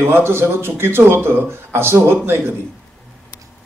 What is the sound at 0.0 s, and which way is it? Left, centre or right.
A man's voice, right.